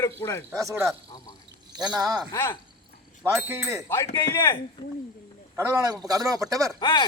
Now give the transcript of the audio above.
கூடாது. பேசக்கூடாது. ஆமாங்க. ஏன்னா வாழ்க்கையிலே கடவுளாகப்பட்டவர்.